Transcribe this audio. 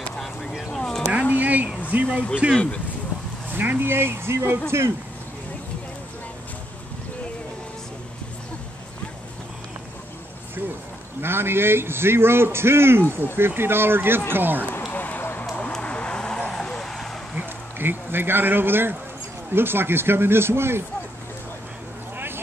9802. 9802. Sure. 9802 for $50 gift card. They got it over there. Looks like it's coming this way.